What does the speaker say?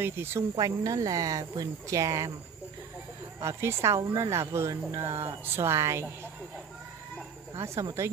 Thì xung quanh nó là vườn tràm, ở phía sau nó là vườn xoài. Đó, xong rồi tới.